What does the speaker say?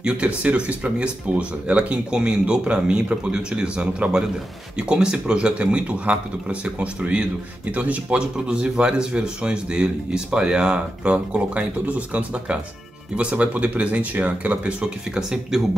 E o terceiro eu fiz para minha esposa, ela que encomendou para mim para poder utilizar no trabalho dela. E como esse projeto é muito rápido para ser construído, então a gente pode produzir várias versões dele e espalhar para colocar em todos os cantos da casa. E você vai poder presentear aquela pessoa que fica sempre derrubando